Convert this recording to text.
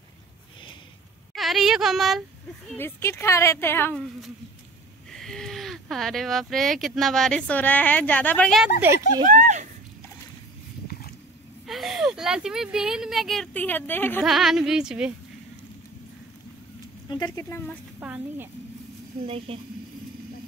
खा रही है कोमल? बिस्किट खा रहे थे हम। अरे बाप रे, कितना बारिश हो रहा है, ज्यादा बढ़ गया देखिए। लक्ष्मी बीन में गिरती है, देख धान बीच में। उधर कितना मस्त पानी है देखिए।